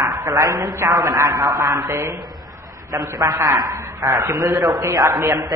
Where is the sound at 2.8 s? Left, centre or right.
Right.